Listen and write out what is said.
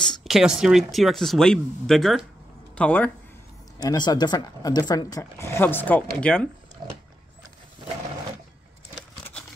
Chaos Theory T-Rex is way bigger, taller, and it's a different head sculpt again.